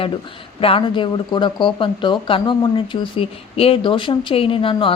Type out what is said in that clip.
ప్రాణదేవుడు కూడా కోపంతో కణ్వముని చూసి, ఏ దోషం చేయని నన్ను